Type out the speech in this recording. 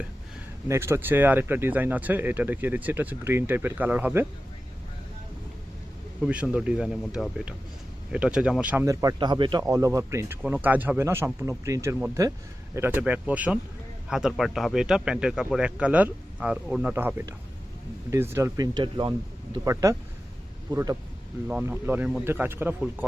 Next হচ্ছে আরেকটা design আছে, এটা দেখিয়ে দিচ্ছি। এটা হচ্ছে গ্রিন টাইপের কালার হবে, খুবই সুন্দর ডিজাইনের মধ্যে হবে এটা। এটা হচ্ছে যে আমার সামনের পার্টটা হবে, এটা all over print, কোনো কাজ হবে না, সম্পূর্ণ প্রিন্টের মধ্যে। এটা হচ্ছে ব্যাক পোর্শন, হাতার পার্টটা হবে এটা, প্যান্টের কাপড় এক কালার, আর ওড়নাটা হবে এটা digital printed loan dupatta, পুরোটা লনের মধ্যে কাজ করা, ফুল।